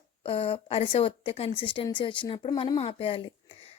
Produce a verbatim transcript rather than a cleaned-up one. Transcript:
Arise ఒత్తే consistency వచ్చినప్పుడు మనం ఆపేయాలి.